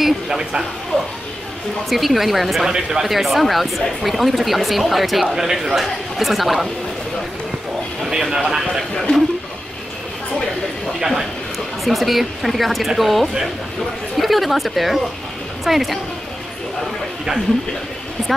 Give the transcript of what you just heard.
So your feet can go anywhere on this one, but there are some routes where you can only put your feet on the same color tape. This one's not one of them. Seems to be trying to figure out how to get to the goal. You can feel a bit lost up there, so I understand. He's got